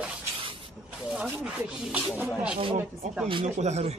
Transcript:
Ọkùnrin ló kó lára.